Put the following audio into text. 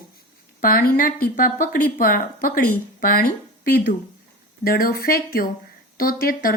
પાણીના ટીપા પકડી પકડી પાણી પીધું. દડો ફેંક્યો તો તે.